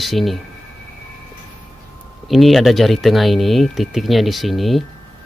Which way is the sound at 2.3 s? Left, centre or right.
Centre.